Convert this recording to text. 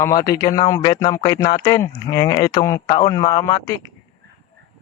Kamatik yan ng Vietnam kite natin. Ngayong itong taon, mga kamatik.